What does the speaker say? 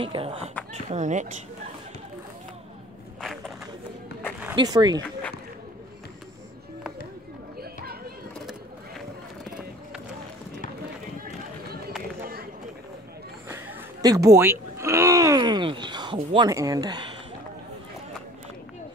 Gotta turn it. Be free. Big boy. One hand.